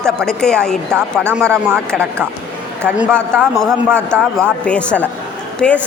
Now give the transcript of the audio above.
படுக்கையாயிட்டா பனைமரமாக கிடக்கா. கண் பார்த்தா முகம் பார்த்தா வா பேசலை. பேச.